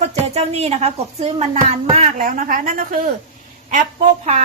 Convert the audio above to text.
ก็เจอเจ้านี่นะคะ กบซื้อมานานมากแล้วนะคะ นั่นก็คือ แอปเปิลพ